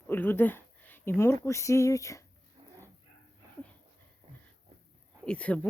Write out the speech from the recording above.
Люди і морку сіють, і цибулю.